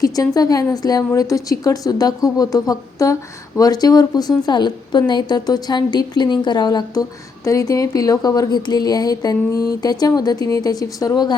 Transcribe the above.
किचनचा fan असल्यामुळे तो चिकटसुद्धा खूप होतो. फक्त वरचेवर पुसून चालत पण नाही, तर तो छान डीप क्लिनिंग करावा लागतो. तर इथे मी पिलो कवर घेतलेली आहे, त्यांनी त्याच्या मदतीने त्याची सर्व घाण.